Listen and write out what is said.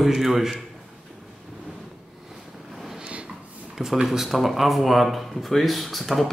Corrigir hoje. Que eu falei que você estava avoado, não foi isso? Que você estava